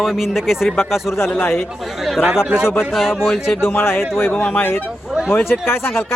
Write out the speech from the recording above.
हिंद केसरी बकासूर झालेला आहे. तर आज आपल्यासोबत मोहिल शेठ धुमाळ आहेत, वैभव मामा आहेत. मोहिल शेठ, काय सांगाल? काय?